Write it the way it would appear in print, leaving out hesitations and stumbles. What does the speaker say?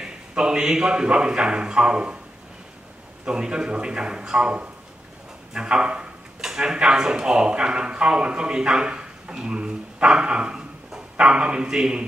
ตรงนี้ก็ถือว่าเป็นการนำเข้า ตรงนี้ก็ถือว่าเป็นการนำเข้า นะครับ งั้นการส่งออกการนำเข้ามันก็มีทั้ง ตามความเป็นจริง